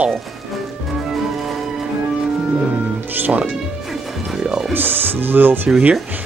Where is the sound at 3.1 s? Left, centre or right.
Right.